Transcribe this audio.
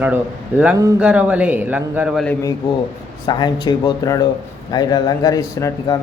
లంగరవలే మీకు సహాయం చేయబోతున్నాడు. ఆయన లంగరిస్తున్నట్టుగా.